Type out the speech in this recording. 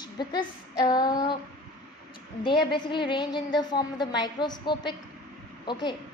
Because they are basically range in the form of the microscopic, okay.